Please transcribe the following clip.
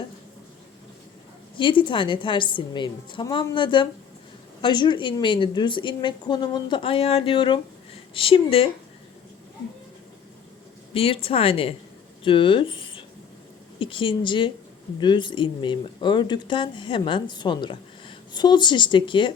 7 tane ters ilmeğimi tamamladım. Ajur ilmeğini düz ilmek konumunda ayarlıyorum. Şimdi bir tane düz, ikinci düz ilmeğimi ördükten hemen sonra sol şişteki